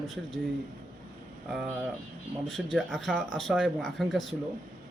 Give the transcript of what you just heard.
মানুষের যে আশা এবং আকাঙ্ক্ষা ছিল।